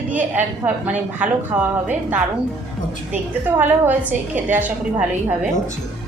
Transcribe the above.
দিয়ে একভাবে মানে ভালো খাওয়া হবে, দারুণ। দেখতে তো ভালো হয়েছে, খেতে আশা করি ভালোই হবে।